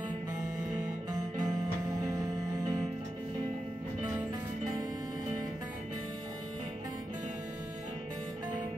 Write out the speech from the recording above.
(no speech)